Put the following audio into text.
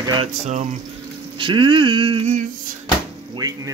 Got some cheese waiting.